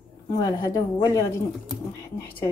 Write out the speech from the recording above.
Voilà، هذا هو اللي غادي نحتاج.